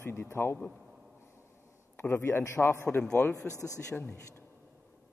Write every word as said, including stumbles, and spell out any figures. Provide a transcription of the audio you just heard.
Wie die Taube oder wie ein Schaf vor dem Wolf ist es sicher nicht.